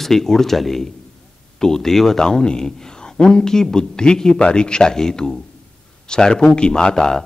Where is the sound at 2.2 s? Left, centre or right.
Left.